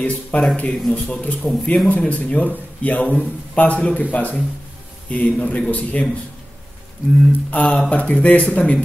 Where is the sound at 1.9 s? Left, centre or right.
Left.